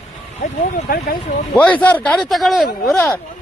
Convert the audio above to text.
ಆಯ್ತು, ಹೋಗು, ಗಾಡಿ ಗಾಡಿ ಹೋಗಿ. ಹೋಗಿ ಸರ್, ಗಾಡಿ ತಗೊಳ್ಳಿ ಇವ್ರೆ.